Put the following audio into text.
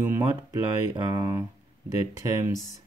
You multiply the terms.